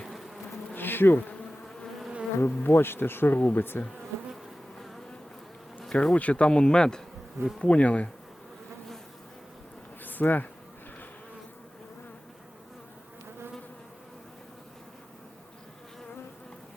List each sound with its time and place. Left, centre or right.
0.8 s bee: left
2.4 s bee: left
3.3 s speech: left
3.6 s bee: left
5.9 s bee: centre
6.1 s speech: left
7.6 s speech: left
10.0 s bee: left